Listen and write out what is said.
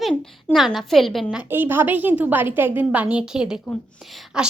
না না, ফেলবেন না। এইভাবেই কিন্তু বাড়িতে একদিন বানিয়ে খেয়ে দেখুন। আশা